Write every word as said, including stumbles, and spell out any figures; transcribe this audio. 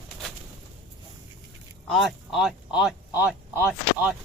আয় আয় আয় আয় আয় আয়।